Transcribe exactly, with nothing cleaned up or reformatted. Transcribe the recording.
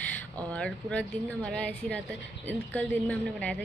और पूरा दिन हमारा ऐसे ही रहता है। कल दिन में हमने बनाया था।